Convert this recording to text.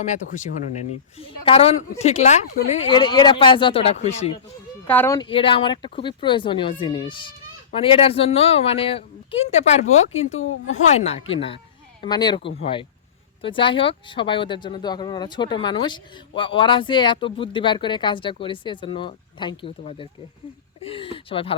আমি এত খুশি হন নানি, কারণ ঠিকলা তুমি এরা পায় যতটা খুশি, কারণ এরা আমার একটা খুবই প্রয়োজনীয় জিনিস। মানে এটার জন্য মানে কিনতে পারবো কিন্তু হয় না কিনা, মানে এরকম হয়। তো যাই হোক, সবাই ওদের জন্য দোয়া করবেন, ওরা ছোট মানুষ, ওরা যে এত বুদ্ধি বার করে কাজটা করেছে, এজন্য thank you তোমাদেরকে। সবাই ভালো।